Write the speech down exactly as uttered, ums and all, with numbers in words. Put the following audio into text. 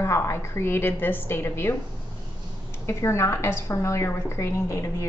How I created this data view. If you're not as familiar with creating data views,